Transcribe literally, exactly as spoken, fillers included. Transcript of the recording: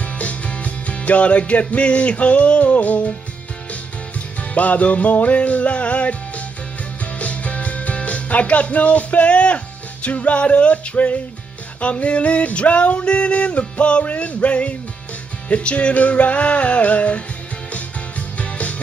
Gotta get me home by the morning light. I got no fare to ride a train. I'm nearly drowning in the pouring rain, hitching a ride.